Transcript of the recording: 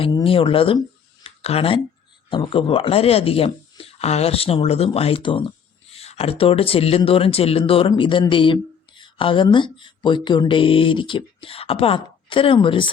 ഭംഗിയുള്ളതും കാണാൻ നമുക്ക് വളരെയധികം ആകർഷണമുള്ളതുമായി തോന്നും. അടുത്തോട്ട് ചെല്ലുന്തോറും ചെല്ലുന്തോറും ഇതെന്ത് ചെയ്യും? അകന്ന് പോയിക്കൊണ്ടേയിരിക്കും. അപ്പോൾ അത്തരമൊരു.